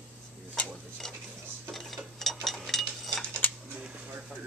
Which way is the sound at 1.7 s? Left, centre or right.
Centre.